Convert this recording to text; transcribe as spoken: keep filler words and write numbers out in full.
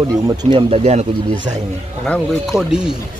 Umetumia muda gani kujidesign? Mwanangu, hii kodi hii.